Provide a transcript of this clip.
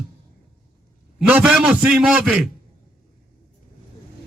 Não vemos se move.